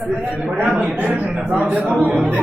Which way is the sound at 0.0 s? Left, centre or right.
Centre.